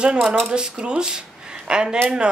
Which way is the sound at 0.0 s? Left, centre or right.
Right.